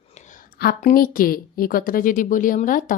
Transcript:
আপনি কে, এই কথাটা যদি বলি আমরা।